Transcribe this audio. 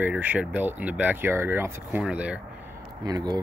Shed built in the backyard right off the corner there. I'm going to go